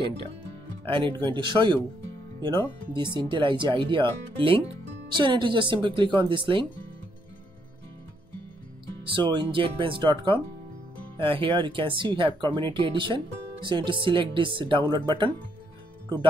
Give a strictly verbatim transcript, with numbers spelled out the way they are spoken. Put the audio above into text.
Enter, and it's going to show you, you know, this IntelliJ IDEA link. So you need to just simply click on this link. So in JetBrains dot com, uh, here you can see you have community edition. So you need to select this download button to